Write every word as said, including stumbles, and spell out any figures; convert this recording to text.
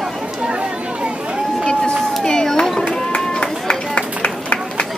Get the scale.